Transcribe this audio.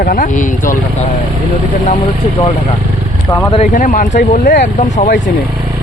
না? জলঢাকা। এই নদীটার নাম হচ্ছে জলঢাকা। তো আমাদের এখানে মানসাই বললে একদম সবাই চেনে।